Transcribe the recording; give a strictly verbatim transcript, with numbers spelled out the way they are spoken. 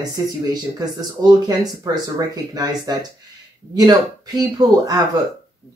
A situation, because this old Cancer person recognized that, you know, people have a